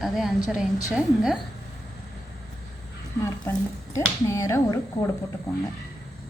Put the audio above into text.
அதே 5.5 இன்ச்சு இங்கே மார்க் பண்ணிட்டு நேராக ஒரு கோடு போட்டுக்கோங்க.